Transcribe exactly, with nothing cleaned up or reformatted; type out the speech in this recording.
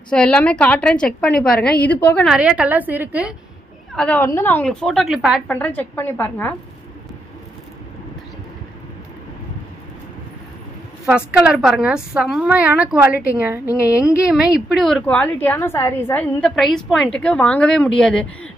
So எல்லாமே காட்டுறேன், check பண்ணி பாருங்கள். இது போக நிறைய கலர்ஸ் இருக்குது. அதை வந்து நான் உங்களுக்கு photo clip add பண்ணுறேன், செக் பண்ணி பாருங்கள். ஃபஸ்ட் கலர் பாருங்கள், செம்மையான குவாலிட்டிங்க. நீங்கள் எங்கேயுமே இப்படி ஒரு குவாலிட்டியான சாரீஸை இந்த ப்ரைஸ் பாயிண்ட்டுக்கு வாங்கவே முடியாது.